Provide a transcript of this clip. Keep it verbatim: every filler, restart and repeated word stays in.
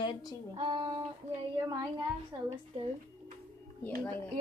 Uh, yeah, you're mine now, so let's go. Yeah, like that.